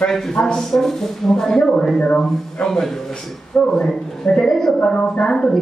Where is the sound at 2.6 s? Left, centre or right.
Centre.